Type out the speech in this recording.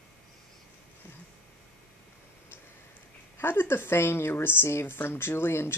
How did the fame you received from Julie and